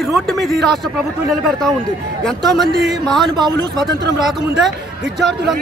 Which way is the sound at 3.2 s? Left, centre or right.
Centre.